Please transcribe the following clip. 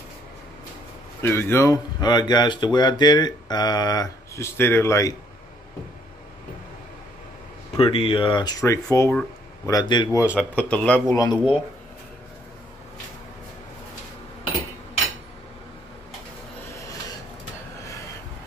Here we go. All right, guys, the way I did it, just did it like pretty straightforward. What I did was I put the level on the wall.